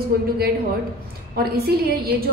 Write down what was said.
Going to get hurt. और इसीलिए ये जो